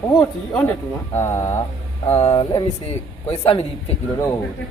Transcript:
O hooti, on nde tuma? Ah, let me see. Ko e samedi feƴƴuɗo ɗo o hooti.